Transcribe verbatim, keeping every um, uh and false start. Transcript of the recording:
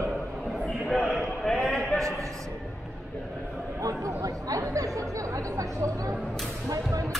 Keep going. And I think I should too. I think my shoulder might finally.